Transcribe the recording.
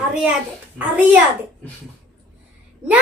അറിയാതെ അറിയാതെ.